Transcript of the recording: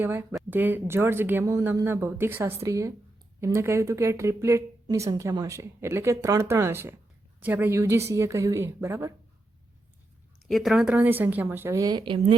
કહેવાય. જે જ્યોર્જ ગેમોવ નામના ભૌતિકશાસ્ત્રીએ એમને કહ્યું હતું કે એ ટ્રિપલેટની સંખ્યામાં હશે, એટલે કે ત્રણ ત્રણ હશે. જે આપણે યુજીસીએ કહ્યું એ બરાબર, એ ત્રણ ત્રણની સંખ્યામાં હશે. હવે એમને.